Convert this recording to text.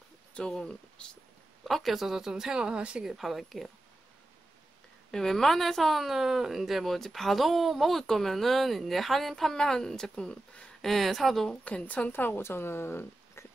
조금 아껴서 좀 생활하시길 바랄게요. 웬만해서는 이제 뭐지, 바로 먹을 거면은 이제 할인 판매하는 제품, 예, 사도 괜찮다고 저는.